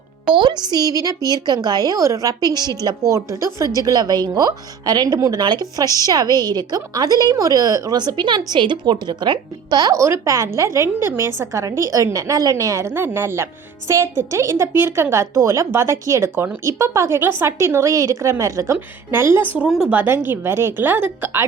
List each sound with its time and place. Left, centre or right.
0.3 s a woman's voice: right
3.1 s a woman's voice: right
3.8 s a woman's voice: right
7.9 s a woman's voice: right
9.9 s a woman's voice: right